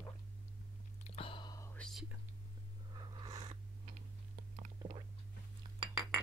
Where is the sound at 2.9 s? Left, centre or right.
Centre.